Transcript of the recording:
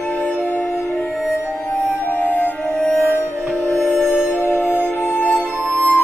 (no speech)